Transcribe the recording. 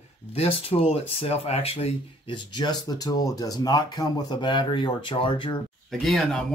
This tool itself actually is just the tool. It does not come with a battery or charger. Again, I